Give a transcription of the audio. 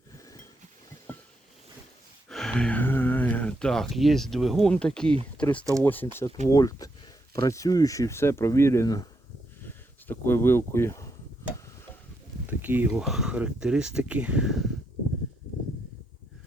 Так, є двигун такий 380 вольт. Працюючий, все провірено з такою вилкою. Такі його характеристики.